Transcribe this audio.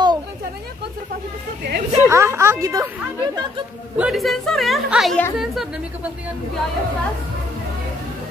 Rencananya konservasi pesut ya. Ah, gitu. Aduh, takut. Boleh disensor ya? Ah, iya. Sensor demi kepentingan biaya tas.